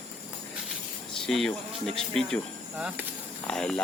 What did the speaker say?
See you next video. I love.